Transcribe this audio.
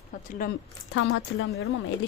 Tam hatırlamıyorum ama 50.